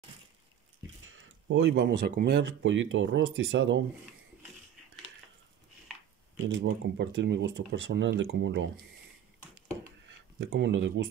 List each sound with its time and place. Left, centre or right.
1.0 s speech: right
6.4 s speech: right
10.0 s a sound: right